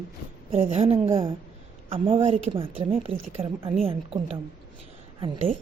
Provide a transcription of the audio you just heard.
ప్రధానంగా అమ్మవారికి మాత్రమే ప్రీతికరం అని అనుకుంటాం. అంటే.